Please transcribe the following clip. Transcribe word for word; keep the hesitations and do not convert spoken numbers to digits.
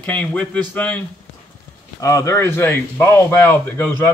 Came with this thing. Uh, there is a ball valve that goes right